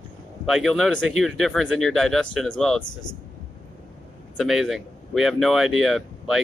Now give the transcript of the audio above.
Like, you'll notice a huge difference in your digestion as well. It's amazing. We have no idea.